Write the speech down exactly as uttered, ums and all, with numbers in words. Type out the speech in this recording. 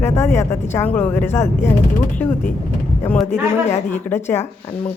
सगळ्यात आधी आता तिची आंघोळ वगैरे झाली आणि ती उठली होती, त्यामुळे दीदी म्हणजे आधी इकडंच या आणि मग.